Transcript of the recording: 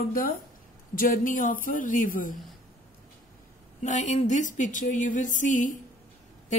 The journey of a river. Now in this picture you will see that